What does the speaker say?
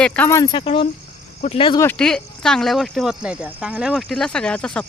एका माणसाकडून कुठल्याच गोष्टी चांगल्या गोष्टी होत नाही, त्या चांगल्या गोष्टीला सगळ्याचा सपोर्ट.